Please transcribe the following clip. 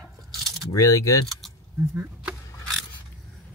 Really good? Mm-hmm.